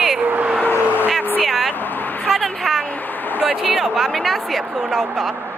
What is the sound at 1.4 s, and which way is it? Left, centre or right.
Speech, centre.